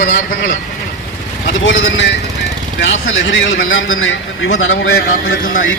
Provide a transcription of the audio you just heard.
പദാർത്ഥങ്ങളും അതുപോലെ തന്നെ രാസലഹരികളുമെല്ലാം തന്നെ യുവതലമുറയെ കാത്തു നിൽക്കുന്ന ഈ.